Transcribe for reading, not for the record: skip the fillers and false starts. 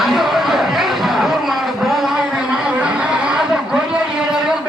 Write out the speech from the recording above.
ஊர் மாடு போவா, கொடியடி.